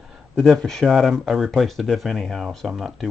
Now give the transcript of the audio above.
The diff is shot. I replaced the diff anyhow, so I'm not too